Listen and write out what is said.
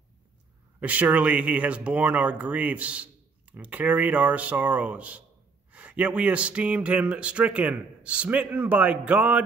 Surely he has borne our griefs and carried our sorrows. Yet we esteemed him stricken, smitten by God,